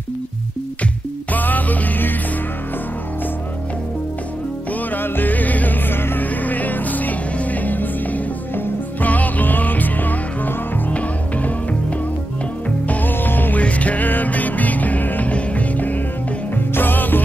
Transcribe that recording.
My belief, what I live and see. Problems always can be beaten. Trouble.